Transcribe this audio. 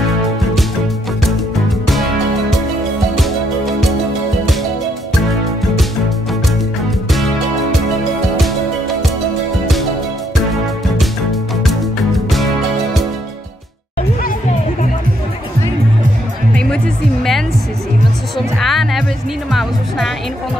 Maar je moet eens die mensen zien. Wat ze soms aan hebben is niet normaal. Alsof ze naar een of andere